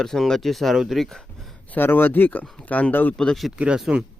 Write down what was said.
संघाचे सर्वाधिक कांदा उत्पादक शेतकरी असून.